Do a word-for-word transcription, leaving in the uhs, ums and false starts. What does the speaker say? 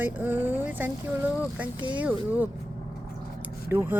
เอ้ย thank you ลูก thank you ลูก ดูเฮ